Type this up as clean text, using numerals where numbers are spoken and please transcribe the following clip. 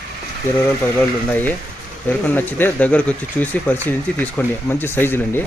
20 రోజులు 10 రోజులు ఉన్నాయి. ఎవరికైనా నచ్చితే దగ్గరకు వచ్చి చూసి పరిశీలించి తీసుకోండి. మంచి సైజులు అండి.